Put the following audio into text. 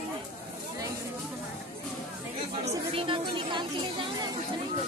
उसी का को निकाल के ले जाओ ना, कुछ नहीं।